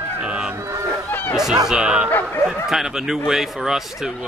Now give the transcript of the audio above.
This is kind of a new way for us to